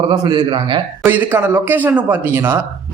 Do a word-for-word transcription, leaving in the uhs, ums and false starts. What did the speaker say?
சொல்லியிருக்கிறாங்க. ஸோ இதுக்கான லொக்கேஷன் பார்த்தீங்கன்னா.